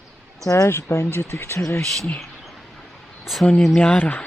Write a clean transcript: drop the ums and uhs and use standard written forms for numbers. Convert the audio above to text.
Też będzie tych czereśni. Co niemiara.